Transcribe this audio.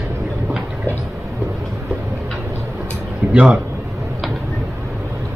สุดยอด